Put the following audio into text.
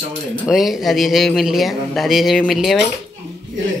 ओए दादी से भी मिल लिया, दादी से भी मिल लिया भाई।